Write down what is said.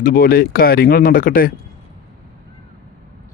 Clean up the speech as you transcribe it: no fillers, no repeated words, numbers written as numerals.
ഇതുപോലെ കാര്യങ്ങൾ നടക്കട്ടെ.